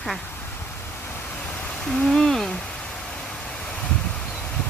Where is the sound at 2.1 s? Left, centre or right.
Centre.